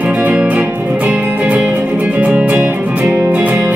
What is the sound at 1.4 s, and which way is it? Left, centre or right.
Music, right.